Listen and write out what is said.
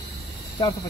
450।